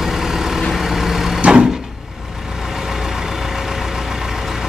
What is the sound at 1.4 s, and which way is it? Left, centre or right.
Vehicle, right.